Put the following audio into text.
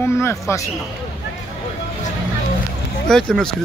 Homem não é fácil, não. Eita, meus queridos.